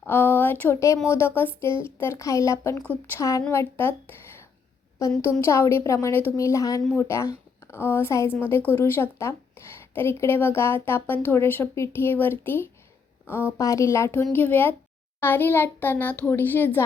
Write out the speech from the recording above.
छोटे मोदक असतील तर खायला पण खूप छान वाटतात, पण तुमच्या आवडीप्रमाणे तुम्ही लहान मोठ्या साईजमध्ये करू शकता. तर इकडे बघा, आता आपण थोडंसं पिठीवरती पारी लाटून घेऊयात. पारी लाटताना थोडीशी.